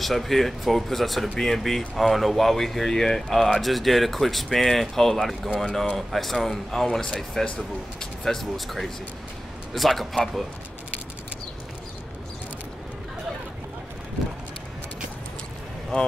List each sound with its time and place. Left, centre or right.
0.0 s speech: centre
15.9 s speech: centre